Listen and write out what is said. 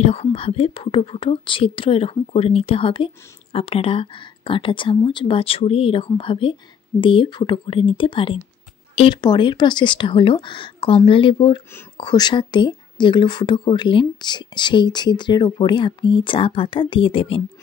এরকমভাবে ফুটো ফুটো ছিদ্র এরকম করে নিতে হবে। আপনারা কাঁটা চামচ বা ছুরি এরকমভাবে দিয়ে ফুটো করে নিতে পারেন। এর পরের প্রসেসটা হলো কমলা লেবুর খোসাতে যেগুলো ফুটো করলেন সেই ছিদ্রের ওপরে আপনি চা পাতা দিয়ে দেবেন।